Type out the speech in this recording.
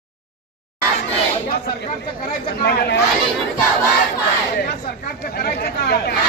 या सरकारचं करायचं काय? या सरकारचं करायचं काय?